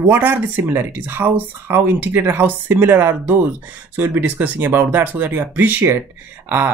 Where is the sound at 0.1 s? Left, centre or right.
Right.